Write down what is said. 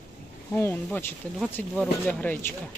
Вон, бачите, 22 рубля гречка.